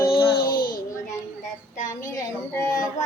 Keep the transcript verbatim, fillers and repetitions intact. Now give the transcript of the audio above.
நிரந்த தமிழென்ற.